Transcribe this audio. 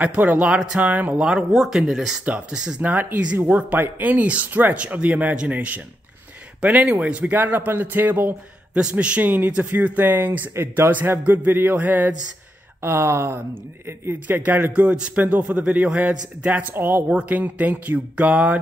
I put a lot of time, a lot of work into this stuff. This is not easy work by any stretch of the imagination. But anyways, we got it up on the table. This machine needs a few things. It does have good video heads. It's got a good spindle for the video heads. That's all working. Thank you, God.